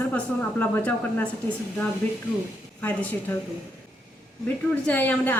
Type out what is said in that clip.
पासून आपला बचाव करण्यासाठी सुद्धा बीटरूट फायदेशीर ठरतो. बीटरूट जे आहे यामध्ये.